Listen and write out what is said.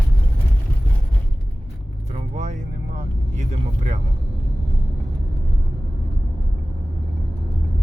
Трамваї нема, їдемо прямо.